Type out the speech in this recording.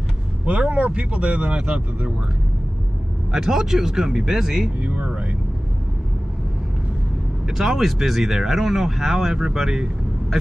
Well, there were more people there than I thought that there were. I told you it was going to be busy. You were right. It's always busy there. I don't know how everybody... I